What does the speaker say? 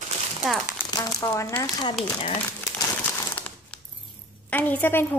กับปังปอนหน้าคาบินะ อันนี้จะเป็น